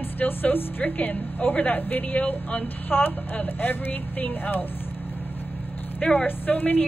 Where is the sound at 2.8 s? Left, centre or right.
Left.